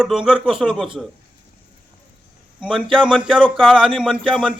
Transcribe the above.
डोंगर कोसळगो छ। मनक्या मनक्यारो काळ आणि मनक्या मनक्या।